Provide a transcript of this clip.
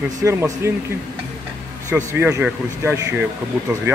Сыр, маслинки. Все свежее, хрустящее, как будто с грядки.